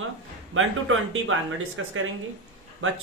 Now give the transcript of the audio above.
1 to 20 बाद में discuss करेंगे। बच्चों।